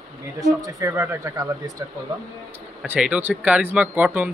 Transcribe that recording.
মেয়েদের সবচেয়ে ফেভারিট একটা কালার দিয়ে স্টার্ট করলাম। আচ্ছা, এটা হচ্ছে কারিজমা কটন।